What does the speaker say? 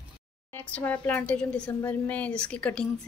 Next हमारा plant है जो दिसंबर में जिसकी कटिंग से।